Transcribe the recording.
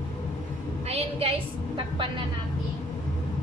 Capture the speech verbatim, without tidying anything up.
Ayan guys, takpan na natin.